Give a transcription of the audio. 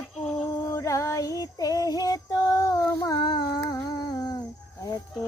পুরাইতে তোমার এত।